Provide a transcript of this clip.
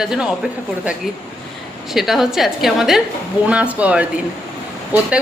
জন্য অপেক্ষা করে থাকি, সেটা হচ্ছে আজকে আমাদের বোনাস পাওয়ার দিন। প্রত্যেক।